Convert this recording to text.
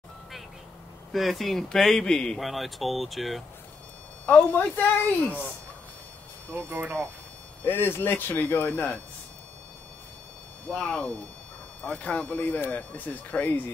Baby. 13 baby. When I told you. Oh my days! Oh, it's all going off. It is literally going nuts. Wow. I can't believe it. This is crazy.